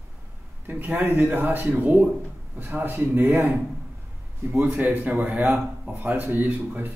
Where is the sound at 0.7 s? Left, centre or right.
Right.